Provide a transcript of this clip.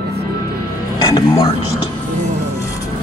And marched.